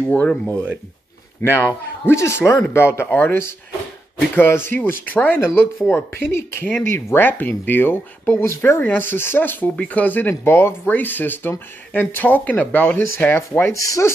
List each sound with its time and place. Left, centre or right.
0.0 s speech: centre
1.4 s speech: left
13.8 s rub: left